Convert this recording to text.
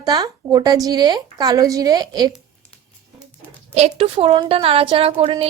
গোটা জিরে, কালো জিরে, একটু ফোড়নটা নাড়াচাড়া করে নিলে।